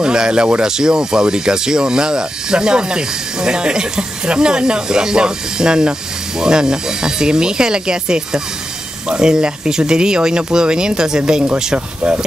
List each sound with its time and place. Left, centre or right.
0.0 s speech: centre